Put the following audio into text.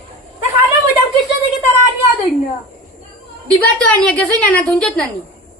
তে কানো বইতাম, কিচ্ছু দেখি তারা আনিয়া দেইন না। দিবা তো আনিয়া, গেছইন না, ধুনচত নানি?